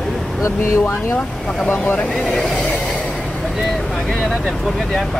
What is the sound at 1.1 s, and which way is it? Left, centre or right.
Speech, left.